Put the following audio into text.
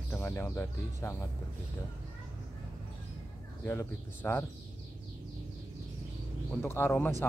Dengan yang tadi sangat berbeda. Dia lebih besar. Untuk aroma sama.